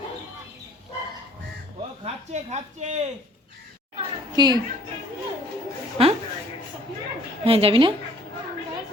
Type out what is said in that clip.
ও খাচ্ছে খাচ্ছে। কি? হ্যাঁ হ্যাঁ, যাবি না?